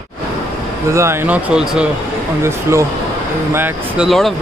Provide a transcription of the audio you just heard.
There's an Inox also on this floor. There's Max. There's a lot of